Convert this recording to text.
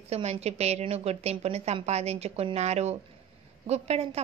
మంచి పేరును, గుర్తింపును సంపాదించుకున్నారు. గుప్పెడంత.